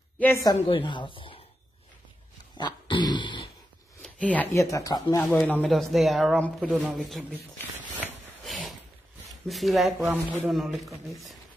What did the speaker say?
Yes, I'm going out. Yeah. Here, 8 o'clock. Me I'm going on. Me just there ramp with on a little bit. Me feel like ramp with on a little bit.